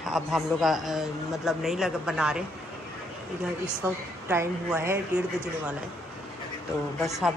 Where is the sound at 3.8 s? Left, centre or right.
Centre.